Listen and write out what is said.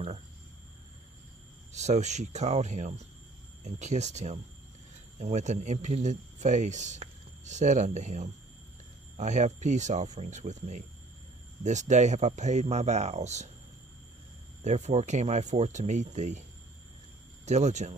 So she caught him and kissed him, and with an impudent face said unto him, I have peace offerings with me. This day have I paid my vows. Therefore came I forth to meet thee. Diligently.